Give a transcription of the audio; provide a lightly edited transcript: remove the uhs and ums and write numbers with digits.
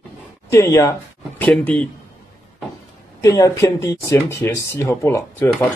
电压偏低，电压偏低，衔铁吸合不牢，就会发出。